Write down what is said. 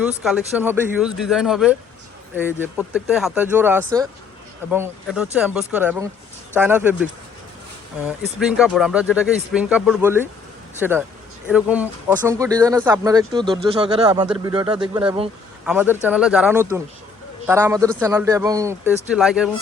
Huge collection হবে, huge design হবে। এই যে প্রত্যেকটাই হাতে জোড়া আছে এবং এটা হচ্ছে এমবোস করা এবং China fabric, spring কাপড়, আমরা যেটাকে স্প্রিং কাপড় বলি সেটা। এরকম অসংখ্য ডিজাইন আছে। আপনারা একটু ধৈর্য সহকারে আমাদের ভিডিওটা দেখবেন এবং আমাদের চ্যানেলে যারা নতুন তারা আমাদের চ্যানেলটি এবং পেজটি লাইক এবং